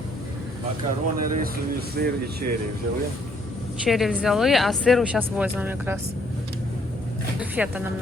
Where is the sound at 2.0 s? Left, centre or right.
Right.